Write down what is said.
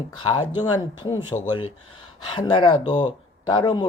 가증한 풍속을 하나라도 따름으로.